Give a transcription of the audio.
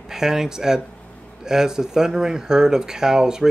Panics as the thundering herd of cows